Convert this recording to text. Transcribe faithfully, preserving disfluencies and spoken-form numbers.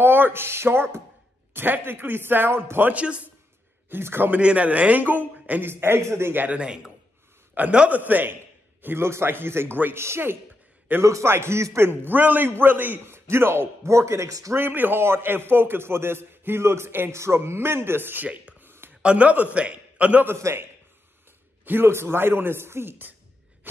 Hard, sharp, technically sound punches. He's coming in at an angle and he's exiting at an angle. Another thing, he looks like he's in great shape. It looks like he's been really, really, you know, working extremely hard and focused for this. He looks in tremendous shape. Another thing, another thing. He looks light on his feet.